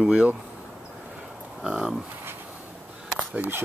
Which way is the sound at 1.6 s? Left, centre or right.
Centre.